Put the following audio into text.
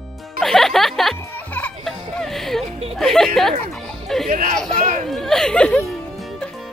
Get her! Get out, run!